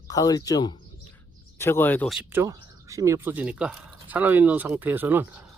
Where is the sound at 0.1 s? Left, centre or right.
Centre.